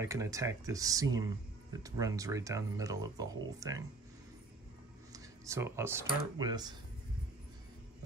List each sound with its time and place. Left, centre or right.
0.0 s speech: centre
5.1 s a sound: centre
6.3 s speech: centre